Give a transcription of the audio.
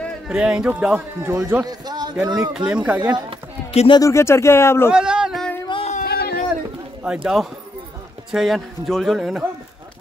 Re·angjok da·o joljol. Ianoni claim ka·gen. कितना दूर के चढ़ के आए आप लोग? Ai da·o. Che ian joljol eno.